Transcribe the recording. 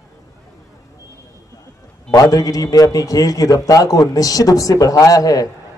मांडर की टीम ने अपनी खेल की रफ्तार को निश्चित रूप से बढ़ाया है।